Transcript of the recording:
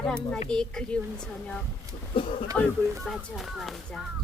한마디 그리운 저녁 얼굴 마주하고 앉아.